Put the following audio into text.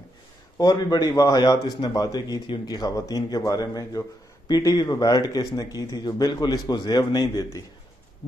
और भी बड़ी वाहियात इसने बातें की थी उनकी ख़वातीन के बारे में, जो पीटीवी पर बैठ के इसने की थी, जो बिल्कुल इसको ज़ेब नहीं देती।